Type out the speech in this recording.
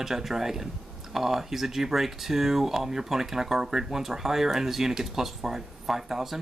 Jet Dragon. He's a G-Break 2. Your opponent cannot guard grade 1s or higher, and this unit gets plus 5,000.